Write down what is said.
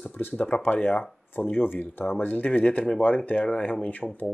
Por isso que dá para parear fone de ouvido, tá? Mas ele deveria ter memória interna, é realmente um ponto.